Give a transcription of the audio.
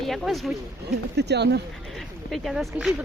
Як вас звуть? Тетяна. Тетяна, скажіть, будь